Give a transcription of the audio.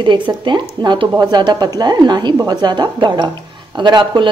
देख सकते हैं, ना तो बहुत ज़्यादा पतला है ना ही बहुत ज़्यादा गाढ़ा। अगर आपको